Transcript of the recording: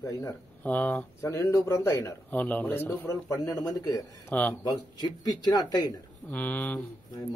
అయినారు. చాలా హిందూపురం అంతా అయినారు. హిందూపురంలో 12 మందికి చిప్పిచ్చిన అట్ట అయినారు.